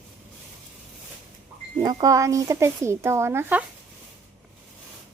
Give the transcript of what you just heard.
แล้วก็อันนี้จะเป็นสีจอนะคะ